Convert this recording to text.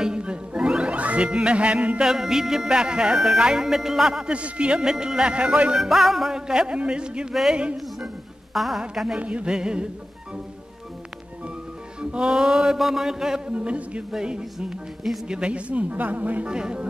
זיבן העמדער ווי די בעכער, דריי מיט לאטעס, פיר מיט לעכער, אוי, ביי מיין רעבן איז געוועזן א גנבה. אוי, ביי מיין רעבן איז געוועזן, איז געוועזן ביי מיין רעבן.